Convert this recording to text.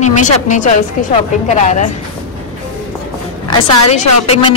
निमिष अपनी चॉइस की शॉपिंग करा रहा है और सारी शॉपिंग मैं।